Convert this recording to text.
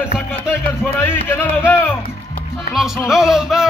De Zacatecas por ahí, que no los veo. Aplausos. No los veo.